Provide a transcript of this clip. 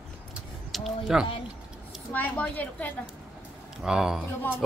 អូយស្វាយបយយាយលោកទេ អូ។